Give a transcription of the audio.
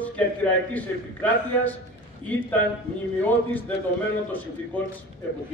Της Κερκυραϊκής επικράτειας ήταν μνημειώδης δεδομένων των συνθηκών της εποχής.